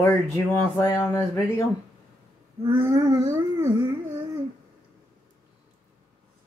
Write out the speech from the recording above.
Words you want to say on this video?